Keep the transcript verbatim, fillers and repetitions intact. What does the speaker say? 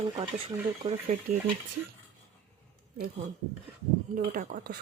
কত সুন্দর করে ফেটিয়ে নিচ্ছি। দেখুন ডোটা কত।